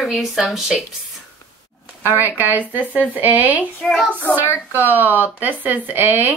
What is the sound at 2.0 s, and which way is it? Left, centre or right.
Speech, right.